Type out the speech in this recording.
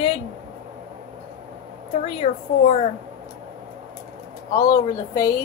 Did 3 or 4 all over the face.